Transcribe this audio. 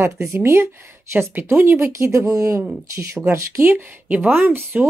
К зиме. Сейчас петунии выкидываю, чищу горшки и вам все.